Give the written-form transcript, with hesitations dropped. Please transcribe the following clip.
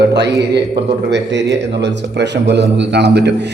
Dry area, ഇപ്പുറത്തോട്ടൊരു wet area എന്നുള്ളൊരു separation പോലെ നമുക്ക് കാണാൻ പറ്റും.